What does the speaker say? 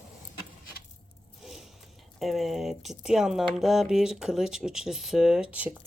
Evet, ciddi anlamda bir kılıç üçlüsü çıktı.